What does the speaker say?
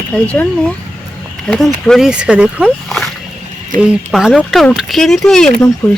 তাই জন্যে একদম পরিষ্কার। দেখুন এই পালকটা উটকিয়ে দিতেই একদম পরিষ্কার।